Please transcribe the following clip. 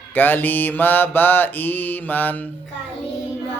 কালিমা বা ঈমান। কালিমা।